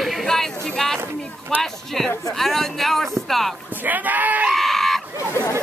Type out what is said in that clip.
You guys keep asking me questions. I don't know stuff. Jimmy!